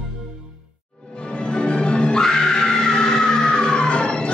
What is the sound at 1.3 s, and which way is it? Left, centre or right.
Music, centre.